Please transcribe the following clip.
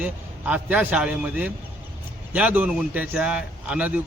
आज त्या शाळेमध्ये त्या 2 गुंठ्याच्या अनधिकृत.